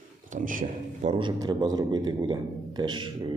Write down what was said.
Там ще порожок треба зробити буде теж.